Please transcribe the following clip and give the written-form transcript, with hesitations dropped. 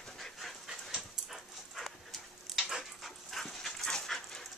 (no speech)